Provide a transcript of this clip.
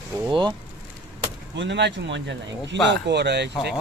O. Bu nima uchun mo'ljallangan? Kino ko'rish.